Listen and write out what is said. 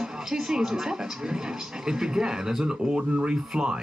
2C, isn't it, sir? That's correct. It began as an ordinary fly.